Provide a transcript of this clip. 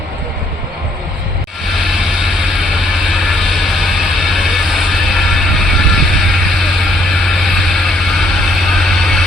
(no speech)